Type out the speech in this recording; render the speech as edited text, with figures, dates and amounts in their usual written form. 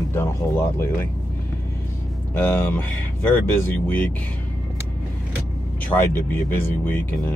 Done a whole lot lately. Very busy week. Tried to be a busy week, and then